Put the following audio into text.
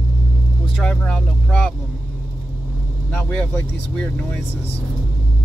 Was driving around no problem. Now we have like these weird noises.